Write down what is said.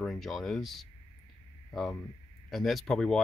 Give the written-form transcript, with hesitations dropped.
John is. And that's probably why